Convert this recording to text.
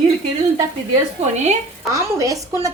నీళ్ళు కెరిలిన తప్ప ఇది వేసుకొని వాము వేసుకున్న.